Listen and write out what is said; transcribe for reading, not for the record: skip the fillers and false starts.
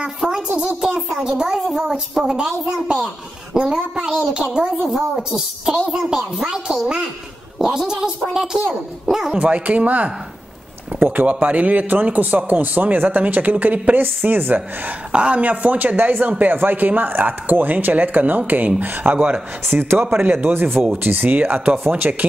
Uma fonte de tensão de 12 volts por 10 amperes no meu aparelho, que é 12 volts, 3 amperes, vai queimar? E a gente vai responder aquilo. Não. Não vai queimar, porque o aparelho eletrônico só consome exatamente aquilo que ele precisa. Ah, minha fonte é 10 amperes, vai queimar? A corrente elétrica não queima. Agora, se o teu aparelho é 12 volts e a tua fonte é